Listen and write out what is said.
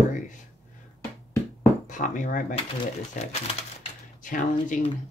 grief. Pop me right back to that deception. Challenging